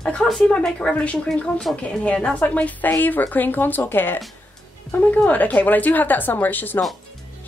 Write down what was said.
I can't see my Makeup Revolution cream contour kit in here, and that's like my favourite cream contour kit. Oh my god. Okay, well I do have that somewhere, it's just not.